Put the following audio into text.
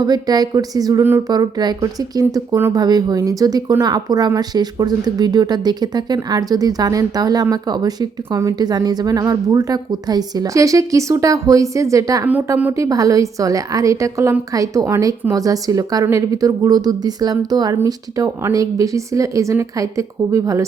Try করছি, জুড়োনোর পরও try করছি, কিন্তু কোনোভাবেই হয়নি। যদি কোনো আপুরা আমার শেষ পর্যন্ত ভিডিওটা দেখে থাকেন আর যদি জানেন তাহলে আমাকে অবশ্যই একটু কমেন্টে জানিয়ে যাবেন আমার ভুলটা কোথায় ছিল। শেষে কিছুটা হয়েছে যেটা মোটামুটি ভালোই চলে। আর এটা কলাম খাইতে অনেক মজা ছিল, কারণ এর ভিতর গুঁড়ো দুধ দিছিলাম তো, আর মিষ্টিটাও অনেক বেশি ছিল, এই জন্য খাইতে খুবই ভালো।